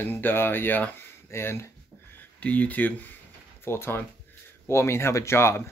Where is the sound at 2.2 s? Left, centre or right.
Left.